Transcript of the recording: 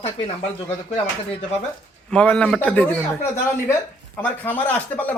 থাকবে, এই নাম্বার যোগাযোগ করে আমার কাছে নিতে পারবে। মোবাইল নাম্বারটা দিয়ে দিবেন ভাই। আপনারা যারা নেবেন আমার খামারে আসতে পারলে।